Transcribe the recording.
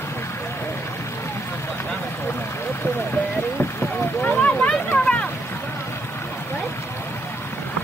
I want dinosaur around. What?